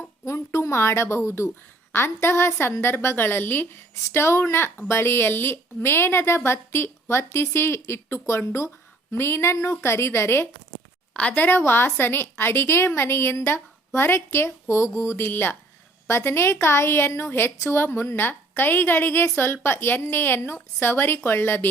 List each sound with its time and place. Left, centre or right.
0.0 s a sound: left
1.9 s a woman's voice: left
11.1 s a woman's voice: left